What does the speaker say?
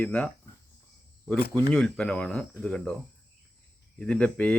ചെയ്യുന്ന ഒരു കുഞ്ഞു ഉൽപ്പന്നമാണ് ഇത്. കണ്ടോ, ഇതിന്റെ പേര്.